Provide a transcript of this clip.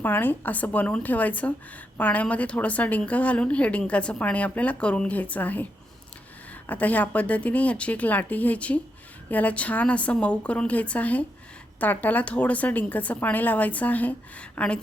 पाणी असं बनवून ठेवायचं. पाण्यामध्ये थोडंसं डिंक घालून हे डिंकाचं पाणी आपल्याला करून घ्यायचं आहे. आता ह्या पद्धतीने याची एक लाटी घ्यायची, याला छान असं मऊ करून घ्यायचं आहे. ताटाला थोडंसं डिंकाचं पाणी लावायचं आहे आणि.